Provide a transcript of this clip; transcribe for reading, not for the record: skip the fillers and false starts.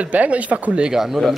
Bang und ich war Kollegah. Nur damit